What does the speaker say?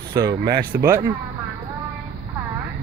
So mash the button.